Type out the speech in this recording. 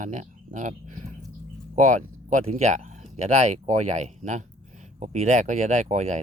ณเนี้ยนะครับ ก็ถึงจะได้กอใหญ่นะ พอปีแรกก็จะได้กอใหญ่